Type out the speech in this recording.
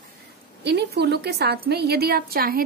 इन्हीं फूलों के साथ में यदि आप चाहें।